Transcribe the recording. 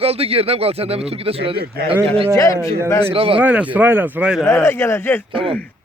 Kaldık yerden kaldı. Senden bir türkü de söyledin. Evet, Geleceğim şimdi ben. Sıra var. Sırayla sırayla sırayla. Sırayla geleceğiz. Tamam.